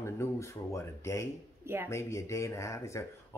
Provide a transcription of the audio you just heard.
The news for what, a day? Yeah. Maybe a day and a half. They said,